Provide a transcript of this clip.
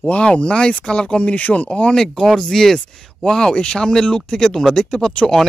Wow, nice colour combination, অনেক gorgeous. Wow, এর সামনের লুক থেকে তোমরা দেখতে পাচ্ছ অনেক।